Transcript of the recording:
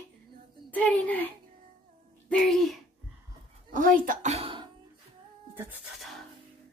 29, 30. あ、いた。いたたたた。